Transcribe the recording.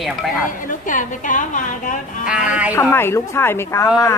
ไปอ่ะ ลูกชายไม่กล้ามาก็ อาย ทำไมลูกชายไม่กล้ามา